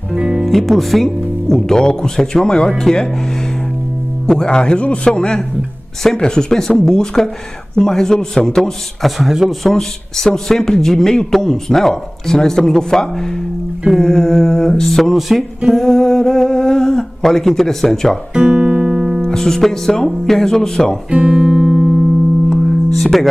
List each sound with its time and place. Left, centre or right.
0.1 s music: centre
0.5 s a man's voice: centre
4.3 s a man's voice: centre
9.2 s speech: centre
9.5 s a man's voice: centre
13.9 s a sound: centre
14.7 s music: centre
18.3 s music: centre
19.2 s a man's voice: centre
21.3 s music: centre
22.5 s music: centre